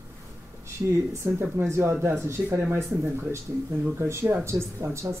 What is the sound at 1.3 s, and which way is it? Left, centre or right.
A man's voice, right.